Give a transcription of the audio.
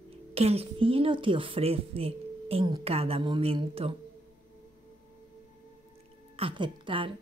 que el cielo te ofrece en cada momento. Aceptar.